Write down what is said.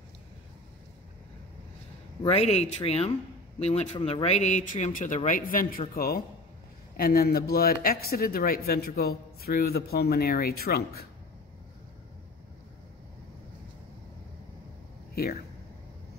Right atrium. We went from the right atrium to the right ventricle, and then the blood exited the right ventricle through the pulmonary trunk. Here.